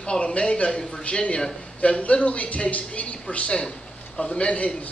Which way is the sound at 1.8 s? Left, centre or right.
Left.